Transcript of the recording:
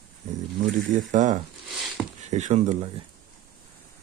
এই মুড়ি দিয়ে চা সেই সুন্দর লাগে।